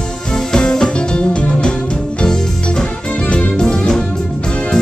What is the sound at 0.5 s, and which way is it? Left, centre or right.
Music, centre.